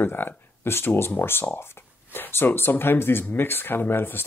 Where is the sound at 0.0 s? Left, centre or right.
Left.